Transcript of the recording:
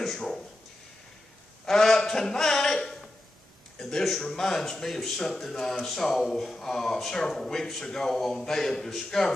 Israel. Tonight, and this reminds me of something I saw several weeks ago on Day of Discovery.